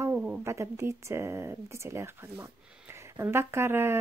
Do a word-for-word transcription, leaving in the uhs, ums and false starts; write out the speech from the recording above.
وبعد بديت بديت عليها الخدمة. نذكر.